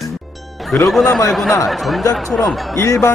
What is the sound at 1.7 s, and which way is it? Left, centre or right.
Speech, centre.